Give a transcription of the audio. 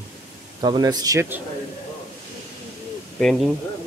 Governor's shed, painting.